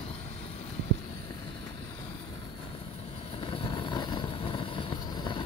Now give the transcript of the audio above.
(no speech)